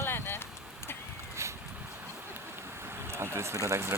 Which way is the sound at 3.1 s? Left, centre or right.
Right.